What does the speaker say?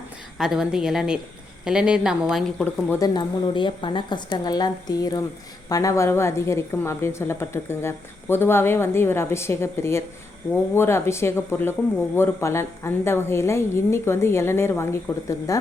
அது வந்து இளநீர். இளநீர் நாம் வாங்கி கொடுக்கும்போது நம்மளுடைய பண கஷ்டங்கள்லாம் தீரும், பண வரவு அதிகரிக்கும் அப்படின்னு சொல்லப்பட்டிருக்குங்க. பொதுவாகவே வந்து இவர் அபிஷேக பிரியர். ஒவ்வொரு அபிஷேக பொருளுக்கும் ஒவ்வொரு பலன். அந்த வகையில் இன்றைக்கி வந்து இளநீர் வாங்கி கொடுத்துருந்தா.